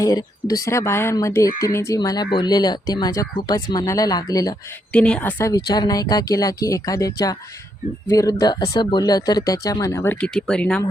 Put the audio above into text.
दुसऱ्या बायांमध्ये तिने जे मला बोललेलं ते माझ्या खूपच मनाला लागलेलं. तिने असा विचार नाही का केला की एखाद्याच्या विरुद्ध असं बोललं तर त्याच्या मनावर किती परिणाम.